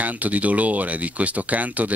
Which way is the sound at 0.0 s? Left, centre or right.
Right.